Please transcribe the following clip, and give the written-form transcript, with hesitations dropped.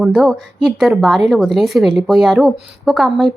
ఉందో ఇద్దరు భార్యలు వదిలేసి వెళ్ళిపోయారు. ఒక అమ్మాయి.